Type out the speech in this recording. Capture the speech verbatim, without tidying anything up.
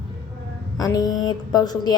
आणि पाहू शकतो.